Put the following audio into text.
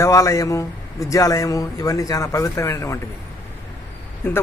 దేవాలయము, విద్యాలయము ఇవన్నీ చాలా పవిత్రమైనటువంటివి. ఇంత.